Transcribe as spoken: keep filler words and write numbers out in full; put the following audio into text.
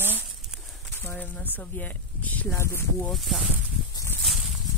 Mają na sobie ślady błota.